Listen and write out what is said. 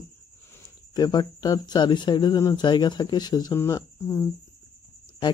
পেপারটার চারি সাইডে যেন জায়গা থাকে সেজন্য।